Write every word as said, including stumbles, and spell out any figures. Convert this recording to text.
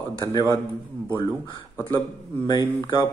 धन्यवाद बोलूं। मतलब मैं इनका।